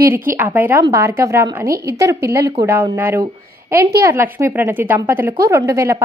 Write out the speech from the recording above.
వీరికి అభయరామ్, భార్గవరామ్ అని ఇద్దరు పిల్లలు కూడా ఉన్నారు. ఎన్టీఆర్ లక్ష్మీ ప్రణతి దంపతులకు 2000.